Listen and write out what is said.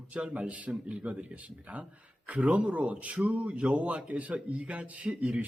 6절 말씀 읽어드리겠습니다. 그러므로 주 여호와께서 이같이.